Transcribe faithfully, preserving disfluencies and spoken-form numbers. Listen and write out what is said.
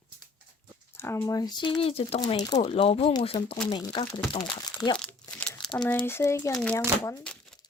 다음은 시리즈 떡메이고 러브모션 떡메인가 그랬던 것 같아요. 저는 슬기 언니 한 권.